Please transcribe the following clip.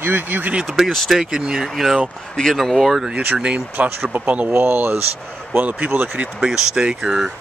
You can eat the biggest steak and you get an award or you get your name plastered up on the wall as one of the people that could eat the biggest steak or.